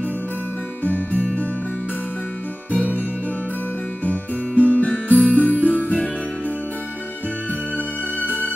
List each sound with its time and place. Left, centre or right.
0.8 s music: left
4.0 s music: left
7.7 s music: left